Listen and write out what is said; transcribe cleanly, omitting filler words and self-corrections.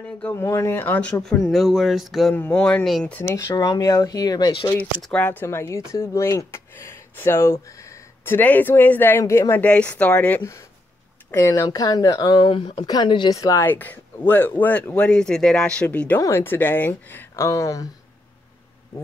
Good morning, entrepreneurs. Good morning. Tanisha Romeo here. Make sure you subscribe to my YouTube link. So today is Wednesday. I'm getting my day started, and I'm kind of just like, what is it that I should be doing today?